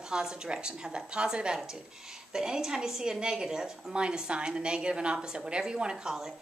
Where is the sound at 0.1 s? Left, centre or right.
Centre.